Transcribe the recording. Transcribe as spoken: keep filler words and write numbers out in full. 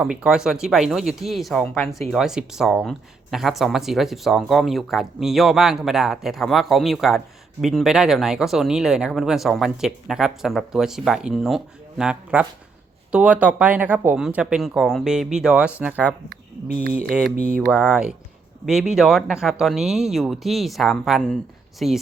ของ Bitcoin ส่วนชิบะอินุอยู่ที่ สองพันสี่ร้อยสิบสอง นะครับ สองพันสี่ร้อยสิบสอง ก็มีโอกาสมีย่อบ้างธรรมดา แต่ถามว่าเขามีโอกาสบินไปได้แถวไหนก็โซนนี้เลยนะครับเพื่อนๆ สองพันเจ็ดร้อย นะครับสำหรับตัวชิบะอินุนะครับ ตัวต่อไปนะครับผมจะเป็นของ Baby Doge นะครับ B A B Y Baby Doge นะครับ ตอนนี้อยู่ที่ สามพันสี่